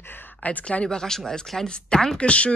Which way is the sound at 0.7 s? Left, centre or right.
Centre.